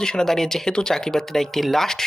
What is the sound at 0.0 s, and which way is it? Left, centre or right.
Speech, left.